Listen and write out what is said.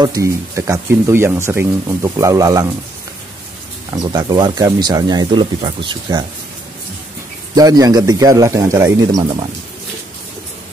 Di dekat pintu yang sering untuk lalu lalang anggota keluarga misalnya, itu lebih bagus juga. Dan yang ketiga adalah dengan cara ini teman-teman.